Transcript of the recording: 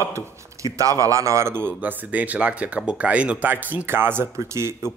Que tava lá na hora do acidente lá, que acabou caindo, tá aqui em casa, porque eu